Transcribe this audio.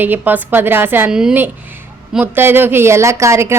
పసుపు అది రాసి అన్నీ ముత్తైదువుకి ఎలా కార్యక్రమం.